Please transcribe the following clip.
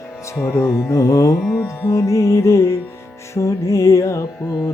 চরণ ধ্বনি রে শুনিয়া।